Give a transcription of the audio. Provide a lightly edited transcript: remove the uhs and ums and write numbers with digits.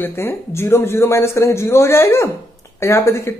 लेते हैं, 0 में 0 माइनस करेंगे 0 हो जाएगा। यहाँ पे देखिए।